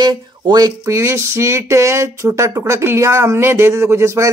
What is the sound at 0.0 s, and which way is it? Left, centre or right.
Speech, right.